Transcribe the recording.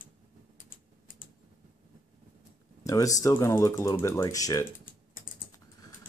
Now it's still going to look a little bit like shit.